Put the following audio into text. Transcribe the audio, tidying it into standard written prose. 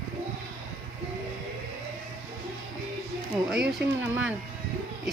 Oh, ayusin mo naman.